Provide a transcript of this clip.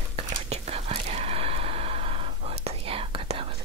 Короче говоря, вот я когда.